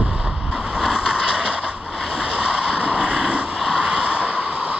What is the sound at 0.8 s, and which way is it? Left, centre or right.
Vehicle, centre.